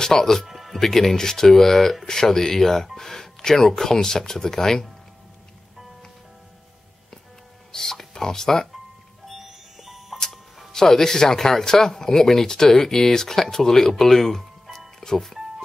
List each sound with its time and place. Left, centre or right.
0.0 s speech: centre
0.5 s music: centre
0.7 s speech: centre
7.7 s speech: centre
9.3 s music: centre
10.7 s speech: centre